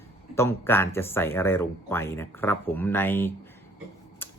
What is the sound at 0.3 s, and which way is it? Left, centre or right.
Speech, centre.